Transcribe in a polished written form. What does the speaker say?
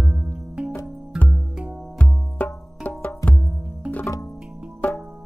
(no speech)